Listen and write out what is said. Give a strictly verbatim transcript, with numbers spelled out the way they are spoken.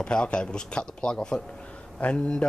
Power cable, just cut the plug off it, and.